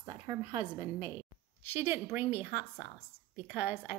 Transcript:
That her husband made. She didn't bring me hot sauce because I